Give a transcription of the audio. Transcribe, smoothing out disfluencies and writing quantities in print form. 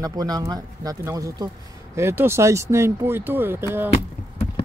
Na po natin ang ito. Ito, size 9 po ito eh. Kaya.